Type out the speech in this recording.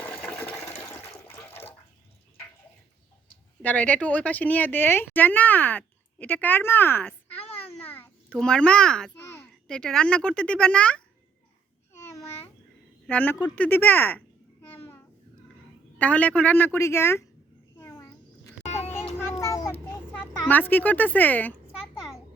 দাঁড়া, এটা একটু ওই পাশে নিয়ে দে। জান্নাত, এটা কার মাছ? আমার মাছ। তোমার মাছ? হ্যাঁ। তো এটা রান্না করতে দিবে না? হ্যাঁ মা। রান্না করতে দিবে? হ্যাঁ মা। তাহলে এখন রান্না করি গা। হ্যাঁ মা। মাছ কি করতেছে? সাঁতার।